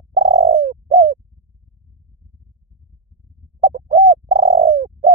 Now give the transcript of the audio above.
(no speech)